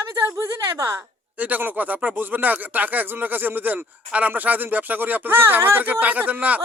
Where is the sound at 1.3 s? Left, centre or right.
Centre.